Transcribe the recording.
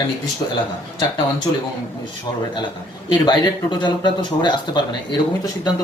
নির্দিষ্ট এলাকা, চারটা অঞ্চল এবং শহরের এলাকা, এর বাইরের টোটো চালকরা তো শহরে আসতে পারবে না, এরকমই তো সিদ্ধান্ত।